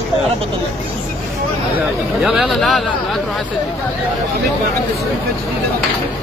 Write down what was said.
يلا يلا، لا لا لا تروح على.